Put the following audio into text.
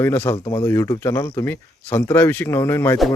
नवीन असाल तर माझं यूट्यूब चॅनल तुम्ही संत्र्याविषयी नवनवीन माहिती.